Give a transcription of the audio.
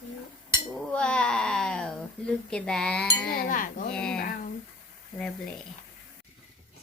Wow, look at that. Look at that golden brown. Lovely.